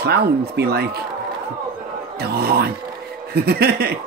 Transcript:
Clowns be like, die.